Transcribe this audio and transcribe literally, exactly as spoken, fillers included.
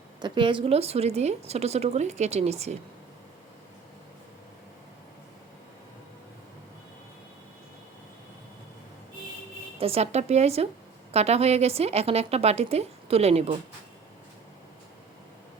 তা পেঁয়াজগুলো ছুরি দিয়ে ছোট ছোট করে কেটে নিচ্ছি। তা চারটা পেঁয়াজও কাটা হয়ে গেছে, এখন একটা বাটিতে তুলে নেব।